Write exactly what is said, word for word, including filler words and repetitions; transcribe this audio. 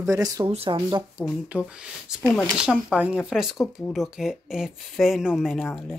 Sto usando appunto spuma di champagne fresco puro, che è fenomenale.